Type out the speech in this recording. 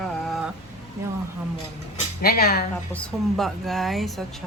Yung hamon. Nana. Tapos humba, guys, at